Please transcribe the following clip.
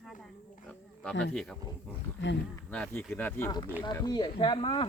ครับตามหน้าที่ครับผม หน้าที่คือหน้าที่ผมเองครับ หน้าที่ไอ้แคนมา